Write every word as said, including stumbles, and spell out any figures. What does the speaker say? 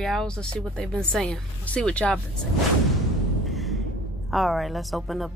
Hours. Let's see what they've been saying. Let's see what y'all been saying. All right, let's open up.